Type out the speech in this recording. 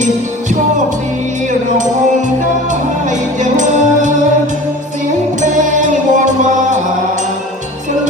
โชคดีเราคงได้เจอ เสียงเพลงวอนว่า